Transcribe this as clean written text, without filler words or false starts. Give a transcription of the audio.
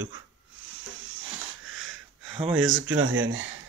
Yok. Ama yazık günah yani.